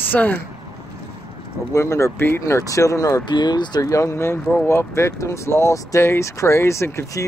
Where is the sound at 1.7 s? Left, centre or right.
Left.